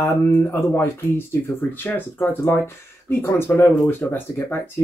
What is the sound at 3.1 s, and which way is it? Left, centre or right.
Speech, left.